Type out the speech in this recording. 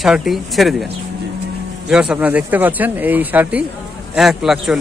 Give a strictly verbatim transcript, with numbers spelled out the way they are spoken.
ষাঁড়টি ছেড়ে দিবেন। ভিউয়ার্স, আপনারা দেখতে পাচ্ছেন এই ষাঁড়টি এক লাখ চল্লিশ।